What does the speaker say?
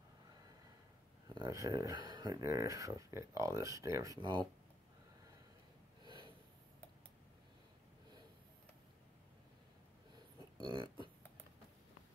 That's it right there. So get all this damn snow. Yeah.